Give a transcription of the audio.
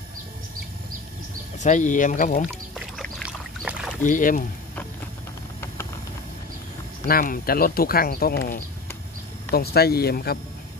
ใส่ EM ครับผม EM น้ำจะลดทุกครั้งต้องใส่ EM ครับ